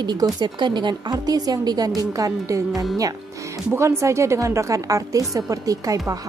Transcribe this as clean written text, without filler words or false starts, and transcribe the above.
Digosipkan dengan artis yang digandingkan dengannya. Bukan saja dengan rakan artis seperti Khai Bahar.